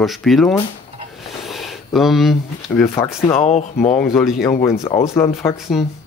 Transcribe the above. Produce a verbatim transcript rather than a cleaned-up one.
Überspielungen. Ähm, wir faxen auch. Morgen soll ich irgendwo ins Ausland faxen.